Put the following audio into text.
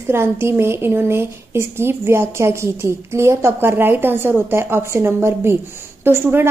क्रांति में इन्होंने इसकी व्याख्या की थी। क्लियर? तो आपका राइट आंसर होता है option number B. तो स्टूडेंट।